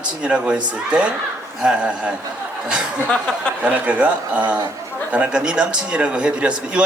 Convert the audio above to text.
남친이라고 했을 때, 다나카가 다나카 네 남친이라고 해드렸습니다.